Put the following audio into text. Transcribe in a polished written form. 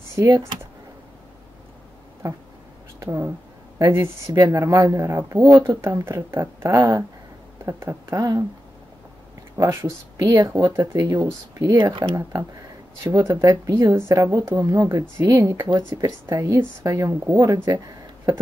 Текст, там, что найдите себе нормальную работу, там тра-та-та, та-та-та. Ваш успех, вот это ее успех, она там чего-то добилась, заработала много денег, вот теперь стоит в своем городе.